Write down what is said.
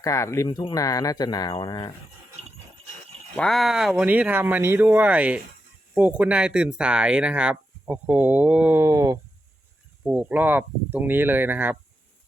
ากาศริมทุ่งนาน่าจะหนาวนะฮะ ว้าววันนี้ทำอันนี้ด้วยปลูกคุณนายตื่นสายนะครับ โอ้โห ปลูกรอบตรงนี้เลยนะครับ